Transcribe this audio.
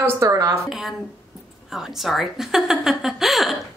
I was thrown off and, oh, I'm sorry.